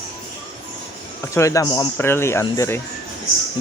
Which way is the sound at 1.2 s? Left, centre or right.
Centre.